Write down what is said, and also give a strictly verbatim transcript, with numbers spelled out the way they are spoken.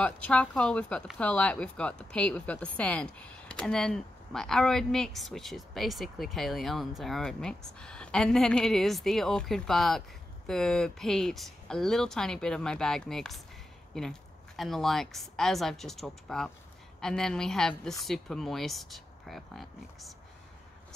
Got charcoal, we've got the perlite, we've got the peat, we've got the sand. And then my aroid mix, which is basically Kaylee Ellen's aroid mix. And then it is the orchid bark, the peat, a little tiny bit of my bag mix, you know, and the likes, as I've just talked about. And then we have the super moist prayer plant mix.